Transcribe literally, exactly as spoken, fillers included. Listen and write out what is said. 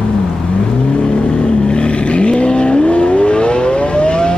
(no speech)